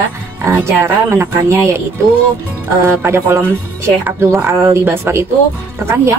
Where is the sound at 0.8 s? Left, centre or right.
Right.